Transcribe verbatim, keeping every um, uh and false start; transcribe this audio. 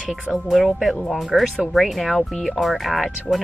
Takes a little bit longer. So right now we are at one